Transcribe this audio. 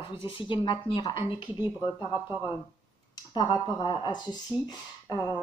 Vous essayez de maintenir un équilibre par rapport à ceci.